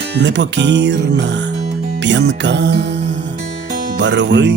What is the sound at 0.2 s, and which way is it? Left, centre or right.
Music, right.